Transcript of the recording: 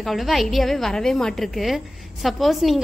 அவ்வளோவா ஐடியாவே வரவே மாட்டிருக்கு. சப்போஸ் நீங்கள்